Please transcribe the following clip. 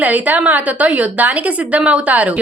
లలితామాతతో యుద్ధానికి సిద్ధమవుతారు.